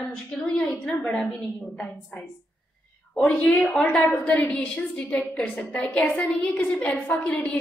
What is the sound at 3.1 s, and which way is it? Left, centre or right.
Speech, centre.